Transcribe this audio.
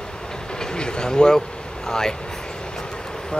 Manuel. Aye.